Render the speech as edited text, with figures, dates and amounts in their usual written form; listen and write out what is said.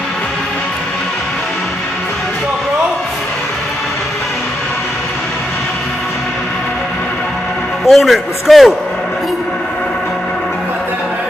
Let's go, bro. Own it. Let's go.